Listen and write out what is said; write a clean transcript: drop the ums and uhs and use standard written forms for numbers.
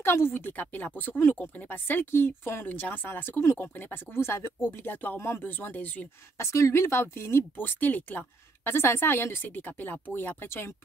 Quand vous vous décapez la peau, ce que vous ne comprenez pas, celles qui font le njangsan là, ce que vous ne comprenez pas, c'est que vous avez obligatoirement besoin des huiles. Parce que l'huile va venir booster l'éclat. Parce que ça ne sert à rien de se décaper la peau et après tu as une peau.